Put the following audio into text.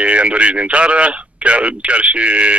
enduriști din țară, chiar și